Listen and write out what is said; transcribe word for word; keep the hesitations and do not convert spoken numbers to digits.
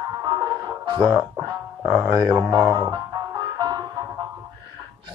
Stop. I hit them all.